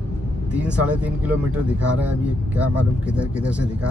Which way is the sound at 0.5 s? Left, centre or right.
Centre.